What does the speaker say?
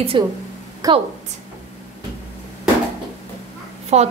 Two. Coat. 4.